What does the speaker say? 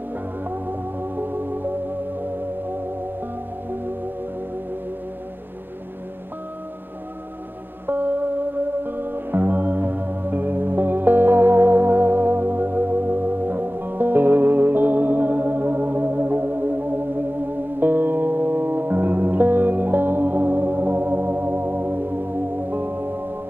(no speech)